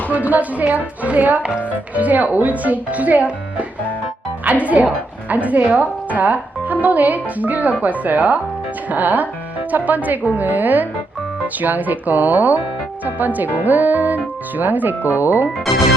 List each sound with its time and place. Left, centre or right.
0.1 s a woman's voice: right